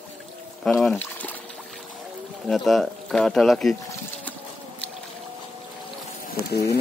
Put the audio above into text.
Mana? Ternyata gak ada lagi. Jadi ini.